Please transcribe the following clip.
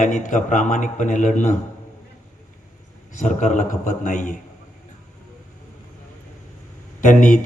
आणि इतका प्रामाणिकपणे लढणं सरकारला खपत नाहीये. त्यांनी.